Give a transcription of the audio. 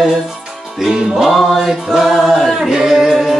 Ты мой творец.